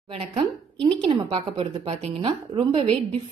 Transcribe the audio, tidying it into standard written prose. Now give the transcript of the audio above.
வணக்கம். இன்னைக்கு நம்ம பார்க்க போறது பாத்தீங்கன்னா ரொம்பவே